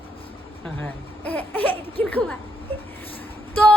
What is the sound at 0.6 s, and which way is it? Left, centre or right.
Speech, centre.